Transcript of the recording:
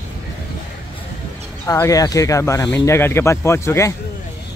आ गए आखिरकार बाहर, हम इंडिया गेट के पास पहुंच चुके हैं।